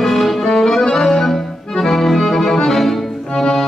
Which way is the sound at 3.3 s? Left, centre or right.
Centre.